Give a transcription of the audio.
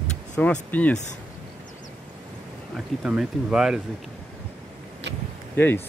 São as pinhas. Aqui também tem várias aqui. E é isso.